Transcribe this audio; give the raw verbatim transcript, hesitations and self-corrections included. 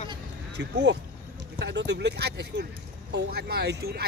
ឈឺពោះតែដូចទៅលិចអាចឲ្យឈូនហូអាចមកឲ្យជូនអាច។